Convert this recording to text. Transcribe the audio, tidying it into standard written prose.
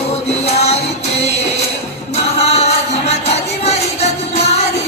ಬೋಧಿಯಾಯಿತೆ. ಮಹಾದಿಮ ಕದಿಮ.